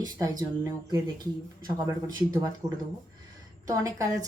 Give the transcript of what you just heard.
তাই জন্য ওকে দেখি সকালবেলা করে সিদ্ধ ভাত করে দেবো। তো অনেক কাজ আছে।